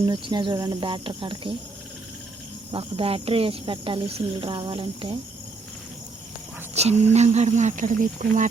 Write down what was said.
వచ్చినా చూడండి బ్యాటరీ కాడికి. ఒక బ్యాటరీ వేసి పెట్టాలి సిమ్లు రావాలంటే. చిన్నగా మాట్లాడాలి, ఎక్కువ.